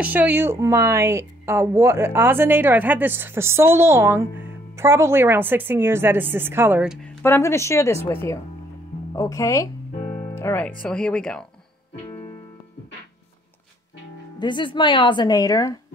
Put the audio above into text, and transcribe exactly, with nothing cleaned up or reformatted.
Show you my uh, water ozonator. I've had this for so long, probably around sixteen years that it's discolored, but I'm going to share this with you. Okay? All right, so here we go. This is my ozonator.